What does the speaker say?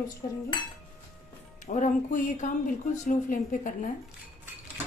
Roast करेंगे और हमको ये काम बिल्कुल स्लो फ्लेम पे करना है।